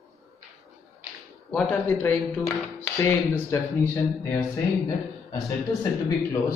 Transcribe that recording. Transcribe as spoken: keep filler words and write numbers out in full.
What are they trying to say in this definition? They are saying that a set is said to be closed.